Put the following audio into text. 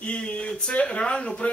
І це реально.